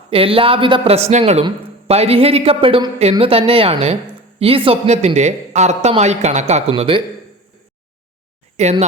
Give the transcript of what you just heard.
എല്ലാവിധ പ്രശ്നങ്ങളും പരിഹരിക്കപ്പെടും എന്ന് തന്നെയാണ് ഈ സ്വപ്നത്തിന്റെ അർത്ഥമായി കണക്കാക്കുന്നത്. എന്നാൽ